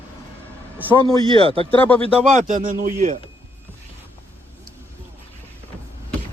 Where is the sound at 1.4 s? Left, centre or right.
Right.